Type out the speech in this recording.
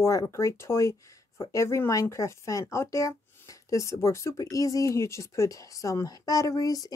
A great toy for every Minecraft fan out there. This works super easy. You just put some batteries.